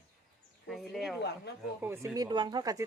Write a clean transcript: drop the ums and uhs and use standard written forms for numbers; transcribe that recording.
ให้แล้ว ดวงนะปู่ ผู้สิมีดวงเขาก็สิ